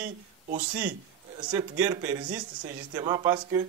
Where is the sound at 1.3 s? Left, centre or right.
Centre.